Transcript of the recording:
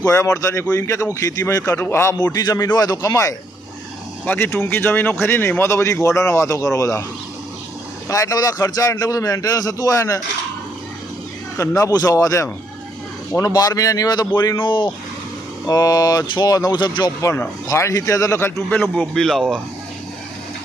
કોઈ મળતા નહીં. કોઈ એમ કે હું ખેતીમાં કરું. હા, મોટી જમીન હોય તો કમાય, બાકી ટૂંકી જમીનો ખરી ને, એમાં તો બધી ગોડાના વાતો કરો બધા. હા, એટલા બધા ખર્ચા, એટલે બધું મેન્ટેનન્સ થતું હોય ને કે ના પૂછો વાત એમ. ઓનું 12 મહિના નહીં હોય તો બોરિંગનું 6 9 6 54, 60-70 હજાર તો ખાલી ટ્યુબવેલનું બિલ આવે.